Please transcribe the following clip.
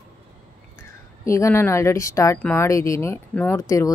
ಈಗ ನಾನು already start ಮಾಡಿದ್ದೀನಿ, ನೋಡ್ತಿರ್ಬೋದು.